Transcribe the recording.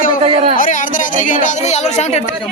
ಅವ್ರಿಗೆ ಅರ್ಧ ರಾತ್ರಿಗೆ ಏನಾರ ಆದ್ರೂ ಎಲ್ಲರೂ ಶಾಂತ ಇರ್ತಾರೆ.